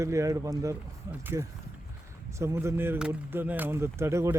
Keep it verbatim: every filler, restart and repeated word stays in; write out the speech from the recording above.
ಇಲ್ಲಿ ಎರಡು ಬಂದರು. ಅದಕ್ಕೆ ಸಮುದ್ರ ನೀರಿಗೆ ಉದ್ದನೆ ಒಂದು ತಡೆಗೋಡೆ.